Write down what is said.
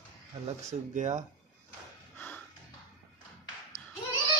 हलक सूख गया।